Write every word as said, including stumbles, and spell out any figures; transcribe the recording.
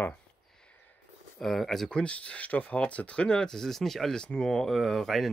Äh, also Kunststoffharze drinne. Das ist nicht alles nur äh, reine